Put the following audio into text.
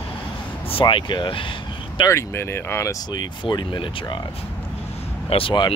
It's like a 30-minute, honestly, 40-minute drive. That's why I